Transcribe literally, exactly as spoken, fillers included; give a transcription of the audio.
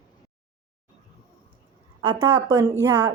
आता आपण ह्या.